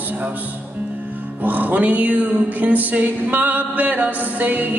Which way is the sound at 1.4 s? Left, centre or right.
Right.